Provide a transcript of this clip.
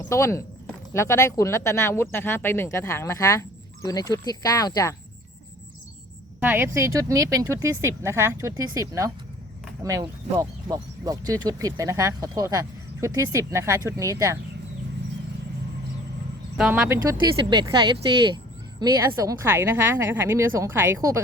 ต้น แล้วก็ได้ขุนรัตนาวุฒินะคะ ไปหนึ่งกระถางนะคะ อยู่ในชุดที่9จ้ะ ค่ะ FC ชุดนี้เป็นชุดที่10นะคะ ชุดที่10เนาะ ทำไมบอกชื่อชุดผิดไปนะคะ ขอโทษค่ะ ชุดที่10นะคะ ชุดนี้จ้ะ ต่อมาเป็นชุดที่11ค่ะ FC มีอสงไขยนะคะ ในกระถางนี้มีอสงไขยคู่ไป